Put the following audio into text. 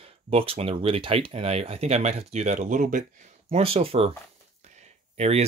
books when they're really tight. And I think I might have to do that a little bit more so for areas.